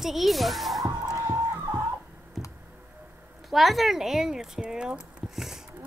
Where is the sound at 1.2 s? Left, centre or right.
Right.